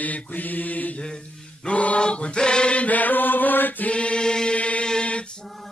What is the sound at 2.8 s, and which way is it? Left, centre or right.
Mantra, left.